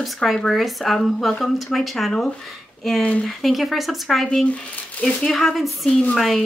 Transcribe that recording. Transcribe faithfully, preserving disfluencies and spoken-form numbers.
Subscribers, um, welcome to my channel and thank you for subscribing. If you haven't seen my